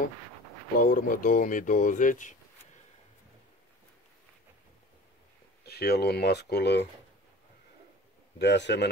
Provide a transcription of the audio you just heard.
La urmă 2020 și el un mascul de asemenea.